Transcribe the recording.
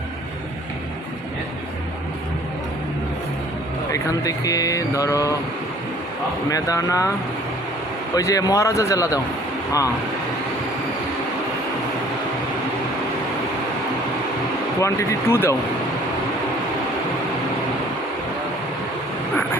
এখান থেকে ধরো মেদানা, ওই যে মহারাজা জেলা দাও। হ্যাঁ, কোয়ান্টিটি 2 দাও।